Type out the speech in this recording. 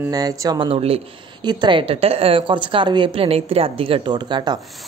ചുമന്നുള്ളി ഇത്ര ഇട്ടിട്ട് കുറച്ച് കറിവേപ്പിലുണ്ടെങ്കിൽ ഇത്തിരി അധികം ഇട്ട് കൊടുക്കുക കേട്ടോ.